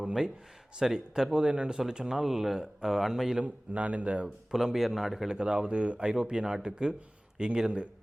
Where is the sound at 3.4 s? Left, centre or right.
Right.